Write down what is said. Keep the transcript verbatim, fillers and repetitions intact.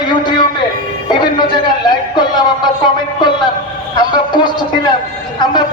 ইউটিউবে বিভিন্ন জায়গায় লাইক করলাম, আমরা কমেন্ট করলাম, আমরা পোস্ট দিলাম, আমরা।